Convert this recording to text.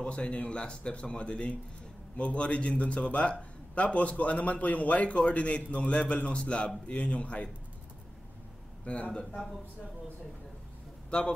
Ko sa inyo yung last step sa modeling. Move origin dun sa baba. Tapos, kung ano man po yung y coordinate ng level ng slab, yun yung height na nandun. Top of slab o center of slab? Top of